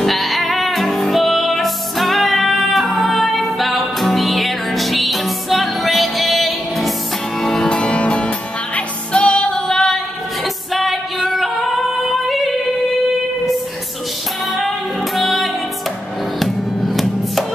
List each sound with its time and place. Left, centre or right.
0.0 s music: centre
10.4 s female singing: centre
15.1 s music: centre